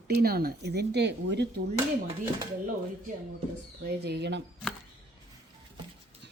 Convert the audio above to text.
പ്രോട്ടീനാണ്. ഇതിന്റെ ഒരു തുള്ളി മതി, വെള്ളം ഒഴിച്ച് അങ്ങോട്ട് സ്പ്രേ ചെയ്യണം.